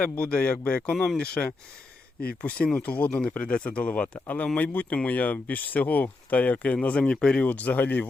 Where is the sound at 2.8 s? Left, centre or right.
Left.